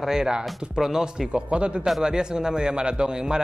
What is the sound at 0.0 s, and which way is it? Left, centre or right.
A man's voice, centre.